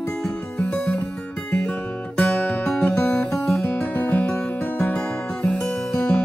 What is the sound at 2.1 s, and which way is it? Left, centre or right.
Music, centre.